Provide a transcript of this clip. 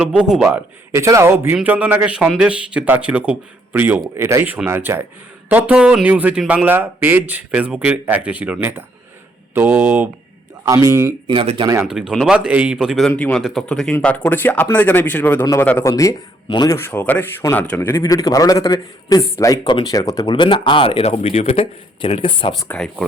বহুবার। এছাড়াও ভীমচন্দ্র নাগের সন্দেশ তার ছিল খুব প্রিয়, এটাই শোনা যায়। তথ্য নিউজ 18 বাংলা পেজ ফেসবুকের এক ছিল নেতা। তো আমি এনাদের জানাই আন্তরিক ধন্যবাদ। এই প্রতিবেদনটি ওনাদের তথ্য থেকে আমি পাঠ করেছি। আপনাদের জানাই বিশেষভাবে ধন্যবাদ এতক্ষণ দিয়ে মনোযোগ সহকারে শোনার জন্য। যদি ভিডিওটিকে ভালো লাগে তাহলে please like, comment, share করতে ভুলবেন না। আর এরকম ভিডিও পেতে চ্যানেলটিকে সাবস্ক্রাইব করে।